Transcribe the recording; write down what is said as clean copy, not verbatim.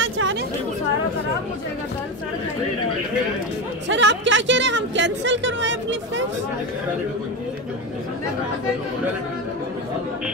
चाह रहे हैं? सारा खराब हो जाएगा, गल सड़ जाएगा। सर आप क्या कह रहे हैं, हम कैंसिल करवाएं अपनी फ्लाइट?